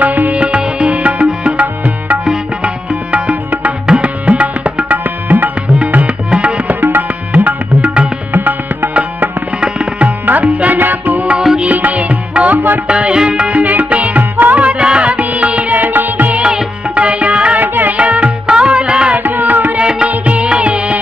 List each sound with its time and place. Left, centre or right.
0.0 s music: right
0.4 s music: centre
4.0 s tabla: right
5.9 s tabla: right
6.8 s music: right
9.6 s tabla: centre
10.0 s tabla: right
10.5 s music: right
10.8 s music: right
12.8 s music: right
16.4 s music: centre
17.6 s music: right
19.1 s music: right
19.8 s music: centre